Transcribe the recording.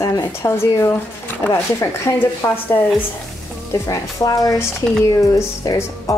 It tells you about different kinds of pastas, different flours to use. There's